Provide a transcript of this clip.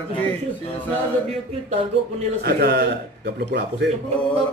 Siya sa Nasa BOQ, tago ko nila sa Sa Lapu-Lapu, sir. Oo.